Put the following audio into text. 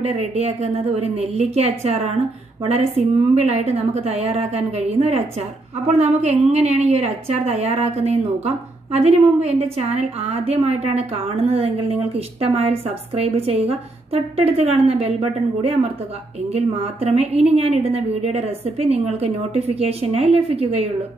ഇവിടെ റെഡിയാക്കുന്നത് ഒരു നെല്ലിക്ക അച്ചാറാണ്. വളരെ സിമ്പിളായിട്ട് നമുക്ക് തയ്യാറാക്കാൻ കഴിയുന്ന ഒരു അച്ചാർ. അപ്പോൾ നമുക്ക് എങ്ങനെയാണ് ഈ ഒരു അച്ചാർ തയ്യാറാക്കുന്നതെന്ന് നോക്കാം. അതിനു മുമ്പ് എന്റെ ചാനൽ ആദ്യമായിട്ടാണ് കാണുന്നതെങ്കിൽ നിങ്ങൾക്ക് ഇഷ്ടമായാൽ സബ്സ്ക്രൈബ് ചെയ്യുക, തൊട്ടടുത്ത് കാണുന്ന ബെൽ ബട്ടൺ കൂടി അമർത്തുക. എങ്കിൽ മാത്രമേ ഇനി ഞാൻ ഇടുന്ന വീഡിയോയുടെ റെസിപ്പി നിങ്ങൾക്ക് നോട്ടിഫിക്കേഷനായി ലഭിക്കുകയുള്ളൂ.